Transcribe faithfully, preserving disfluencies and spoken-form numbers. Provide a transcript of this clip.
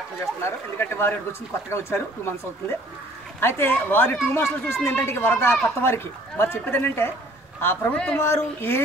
చేస్తున్నారు. ఎందుకంటే వారు ఇక్కడికి వచ్చింది కొత్తగా వచ్చారు, టూ మంత్స్ అవుతుంది. అయితే వారు టూ మంత్స్లో చూసింది ఏంటంటే వరద కొత్త వారికి వారు చెప్పేది ఏంటంటే ఆ ప్రభుత్వం వారు ఏ